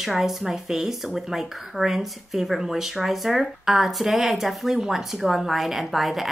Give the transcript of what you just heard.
Moisturize my face with my current favorite moisturizer. Today I definitely want to go online and buy the